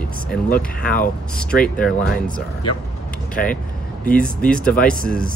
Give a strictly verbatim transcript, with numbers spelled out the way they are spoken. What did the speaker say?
And look how straight their lines are. Yep. Okay? These, these devices.